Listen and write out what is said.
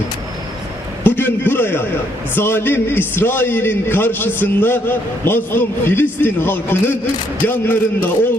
Bugün buraya zalim İsrail'in karşısında mazlum Filistin halkının yanlarında.